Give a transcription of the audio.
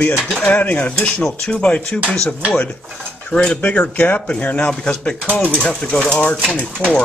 Be adding an additional 2x2 piece of wood, create a bigger gap in here now because by code we have to go to R24.